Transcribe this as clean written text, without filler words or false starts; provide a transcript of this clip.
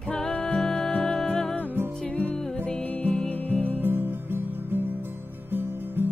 Come to thee.